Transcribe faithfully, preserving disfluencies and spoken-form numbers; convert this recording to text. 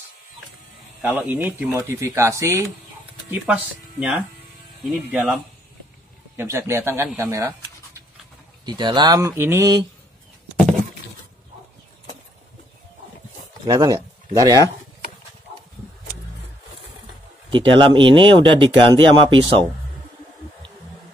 Kalau ini dimodifikasi kipasnya, ini di dalam, nggak bisa kelihatan kan di kamera. Di dalam ini kelihatan nggak? Bentar ya. Di dalam ini udah diganti sama pisau.